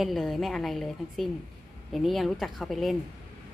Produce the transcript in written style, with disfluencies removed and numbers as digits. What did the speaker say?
เลยไม่อะไรเลยทั้งสิ้น เดี๋ยวนี้ยังรู้จักเขาไปเล่น